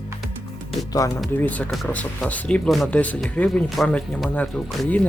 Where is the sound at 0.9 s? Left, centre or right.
Centre.